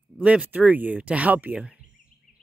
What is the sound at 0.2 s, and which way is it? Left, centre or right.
Speech, right.